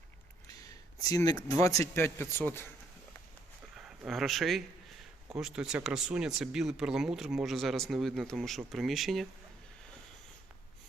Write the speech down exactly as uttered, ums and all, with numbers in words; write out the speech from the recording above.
Цінник двадцять п'ять п'ятсот грошей. Коштує ця красуня, це білий перламутр, може, зараз не видно, тому що в приміщенні.